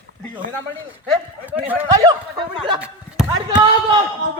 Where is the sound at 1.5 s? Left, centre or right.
Centre.